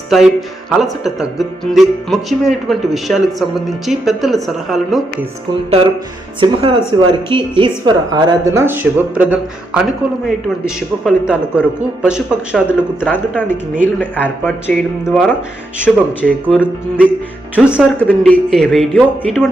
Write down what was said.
అలసట తగ్గుతుంది. ముఖ్యమైనటువంటి విషయాలకు సంబంధించి పెద్దల సలహాలను తీసుకుంటారు. సింహరాశి వారికి ఈశ్వర ఆరాధన శుభప్రదం. అనుకూలమైనటువంటి శుభ ఫలితాల కొరకు పశుపక్షాదులకు త్రాగటానికి నీళ్లను ఏర్పాటు చేయడం ద్వారా శుభం చేకూరుతుంది. చూసారు కదండి ఈ వీడియో. ఇటువంటి